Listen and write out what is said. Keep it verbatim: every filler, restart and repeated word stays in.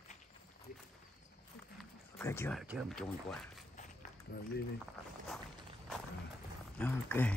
Ok chưa, chưa cho mình qua. Rồi đi đi. Ok.